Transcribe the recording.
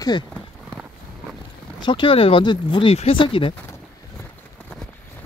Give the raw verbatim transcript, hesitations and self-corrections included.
석회. 석회가 아니라 완전 물이 회색이네.